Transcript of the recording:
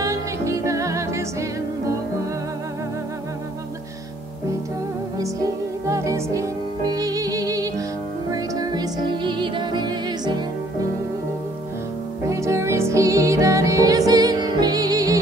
He that is in the world. Greater is he that is in me. Greater is he that is in me. Greater is he that is in me.